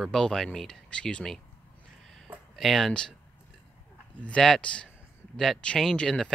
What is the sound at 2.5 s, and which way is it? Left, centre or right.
Speech, centre.